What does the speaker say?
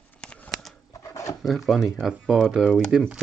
Funny, I thought we didn't.